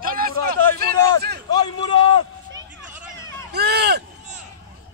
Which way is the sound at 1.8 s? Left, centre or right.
Centre.